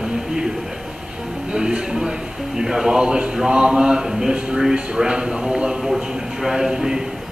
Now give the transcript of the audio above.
Either there. So you have all this drama and mystery surrounding the whole unfortunate tragedy.